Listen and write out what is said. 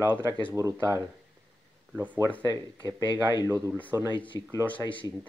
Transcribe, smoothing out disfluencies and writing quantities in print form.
La otra que es brutal, lo fuerte que pega y lo dulzona y chiclosa y sin.